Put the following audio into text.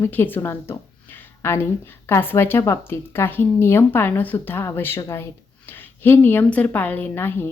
खेचून आणतो. आणि कासवाच्या बाबतीत काही नियम पाळणंसुद्धा आवश्यक आहेत. हे नियम जर पाळले नाही.